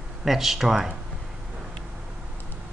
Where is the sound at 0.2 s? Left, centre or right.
Centre.